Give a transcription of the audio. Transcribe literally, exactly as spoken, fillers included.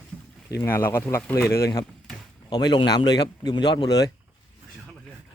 ทีมงานเราก็ทุลักทุเลเหลือเกินครับ เขาไม่ลงน้ำเลยครับ อยู่บนยอดหมดเลย